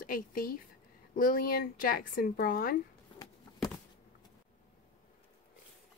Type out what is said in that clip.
A Thief, Lillian Jackson Braun.